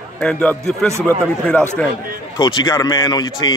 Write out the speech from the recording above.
And defensively, I think we played outstanding. Coach, you got a man on your team.